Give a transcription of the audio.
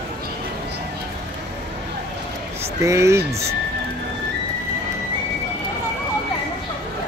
Stage.